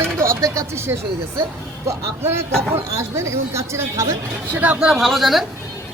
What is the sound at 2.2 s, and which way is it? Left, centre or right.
Speech, right.